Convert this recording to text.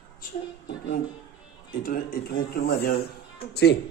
Esto es María. Sí.